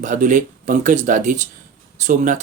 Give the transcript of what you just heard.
Bhadule, Pankaj Dadhich, Somnath.